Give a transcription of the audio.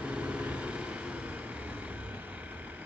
(no speech)